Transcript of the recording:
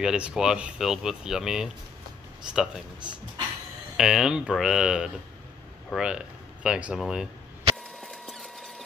Spaghetti squash filled with yummy stuffings. And bread. Hooray. Thanks, Emily.